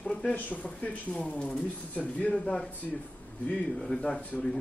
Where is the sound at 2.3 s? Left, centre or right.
Centre.